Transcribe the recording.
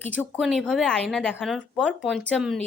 কিছুক্ষণ এভাবে আয়না দেখানোর পর পঞ্চামৃত।